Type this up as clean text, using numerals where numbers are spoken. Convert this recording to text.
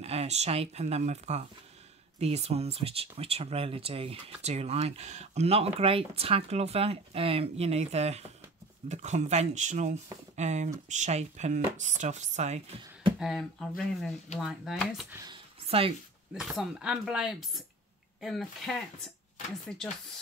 shape, and then we've got these ones which I really do like. I'm not a great tag lover, you know, the conventional shape and stuff, so I really like those. So there's some envelopes in the kit. Is they just